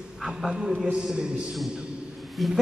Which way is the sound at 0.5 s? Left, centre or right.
Centre.